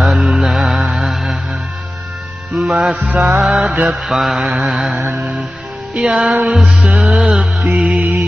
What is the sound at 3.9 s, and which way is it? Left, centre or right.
Mantra, centre.